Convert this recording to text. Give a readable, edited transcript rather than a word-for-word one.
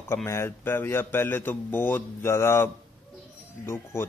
का मैच है भैया। पहले तो बहुत ज़्यादा दुख होता।